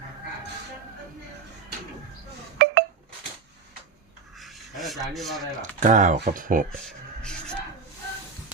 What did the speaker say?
อาจารย์นี่ว่าอะไรล่ะ 9กับ6